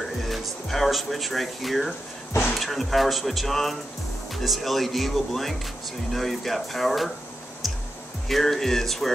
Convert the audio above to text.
Is the power switch right here. When you turn the power switch on, this LED will blink, so you know you've got power. Here is where